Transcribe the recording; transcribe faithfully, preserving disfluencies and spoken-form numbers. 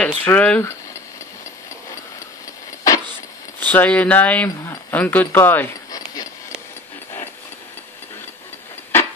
Get through. Say your name and goodbye.